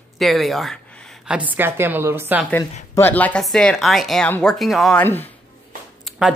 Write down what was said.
There they are. I just got them a little something. But like I said, I am working on, I